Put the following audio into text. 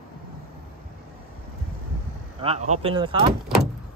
Alright, I'll hop into the car.